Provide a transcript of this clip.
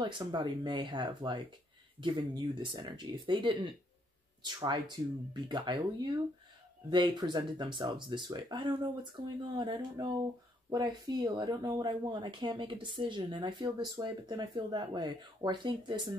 Like somebody may have like given you this energy. If they didn't try to beguile you, they presented themselves this way. I don't know what's going on. I don't know what I feel. I don't know what I want. I can't make a decision. And I feel this way, but then I feel that way. Or I think this and